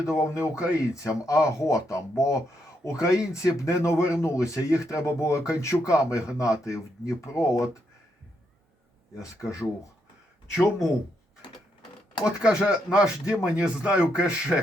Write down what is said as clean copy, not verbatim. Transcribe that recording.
Не українцям, а готам, бо українці б не навернулися, їх треба було канчуками гнати в Дніпро. От я скажу, чому? От каже, наш Діма не знаю кеше.